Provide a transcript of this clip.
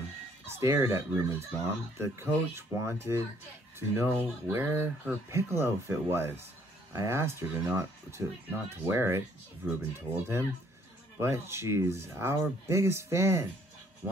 Stared at Ruben's mom. The coach wanted to know where her pickle outfit was. I asked her not to wear it, Ruben told him. But she's our biggest fan.